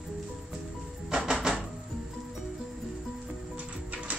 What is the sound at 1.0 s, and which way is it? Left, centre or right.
Music, centre.